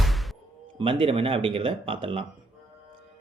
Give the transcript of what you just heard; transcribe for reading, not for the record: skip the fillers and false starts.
மந்திரம் என்ன அப்படிங்கிறத பார்த்துடலாம்.